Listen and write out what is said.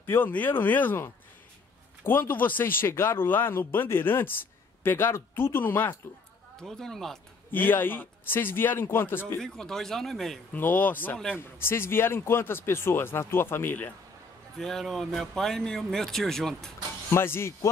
Pioneiro mesmo. Quando vocês chegaram lá no Bandeirantes, pegaram tudo no mato? Tudo no mato. E aí, vocês vieram em quantas pessoas? Eu vim com 2 anos e meio. Nossa! Não lembro. Vocês vieram em quantas pessoas na tua família? Vieram meu pai e meu tio junto. Mas e